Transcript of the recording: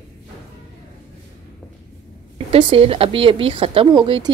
पे सेल अभी अभी ख़त्म हो गई थी।